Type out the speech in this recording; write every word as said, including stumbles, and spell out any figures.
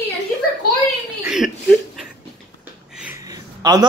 And he's recording me. I'm not.